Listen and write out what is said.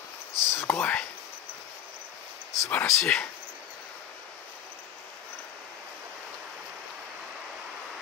すごい、素晴らしい。